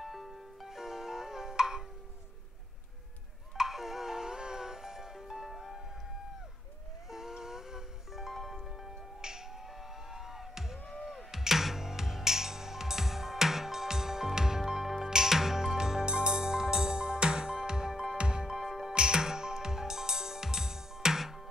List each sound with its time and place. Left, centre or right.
0.0 s music: centre
3.5 s music: centre
5.5 s music: centre
7.1 s music: centre
9.2 s finger snapping: centre
10.1 s music: centre
18.5 s music: centre
18.9 s music: centre